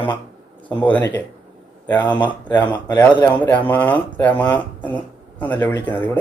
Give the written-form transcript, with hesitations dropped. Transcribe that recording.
സംബോധനയ്ക്ക് രാമ രാമ. മലയാളത്തിലാവുമ്പോൾ രാമ രാമ എന്ന് ആണല്ലോ വിളിക്കുന്നത്. ഇവിടെ.